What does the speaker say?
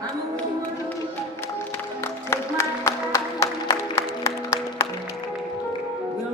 I'm a woman, take my hand. We'll